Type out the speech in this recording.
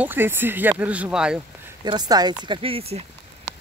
Мокнете, я переживаю. И растаете, как видите.